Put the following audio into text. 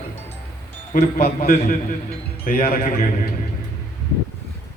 ഒരു പദ്ധതി തയ്യാറാക്കി കഴിഞ്ഞിട്ടുണ്ട്.